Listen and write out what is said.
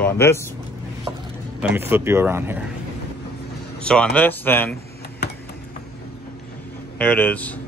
On this, let me flip you around here. So on this then, here it is.